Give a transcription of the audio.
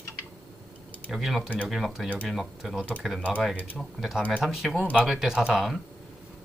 여길 막든 여길 막든 여길 막든 어떻게든 막아야겠죠? 근데 다음에 3치고 막을 때 4-3.